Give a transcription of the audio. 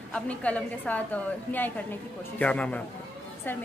अपनी कलम के साथ न्याय करने की कोशिश। क्या नाम है आपका? सर।